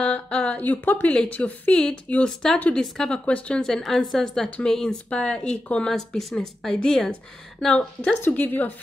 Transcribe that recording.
you populate your feed, you'll start to discover questions and answers that may inspire e-commerce business ideas. Now, just to give you a